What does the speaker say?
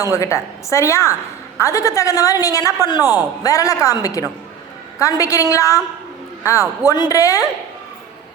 உங்ககிட்ட, சரியா? அதுக்கு தகுந்த மாதிரி நீங்கள் என்ன பண்ணணும்? விரலை காண்பிக்கணும். காண்பிக்கிறீங்களா? 1.